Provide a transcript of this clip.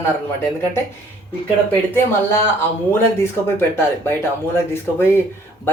అనమాట. ఎందుకంటే ఇక్కడ పెడితే మళ్ళా ఆ మూలకు తీసుకుపోయి పెట్టాలి, బయట ఆ మూలకు తీసుకుపోయి.